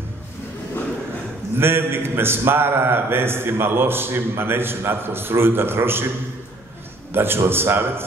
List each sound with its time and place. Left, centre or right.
1.6 s a man's voice: right